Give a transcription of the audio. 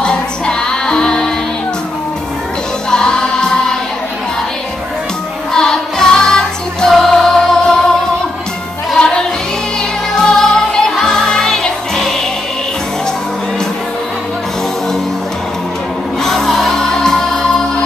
The time. Goodbye, everybody. I've got to go. Gotta leave you all behind and face the truth. Mama.